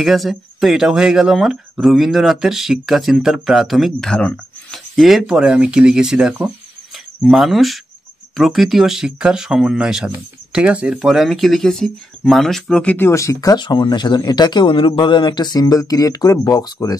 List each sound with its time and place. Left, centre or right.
0.0 s speech: centre
11.0 s speech: centre
13.1 s speech: left
13.6 s speech: left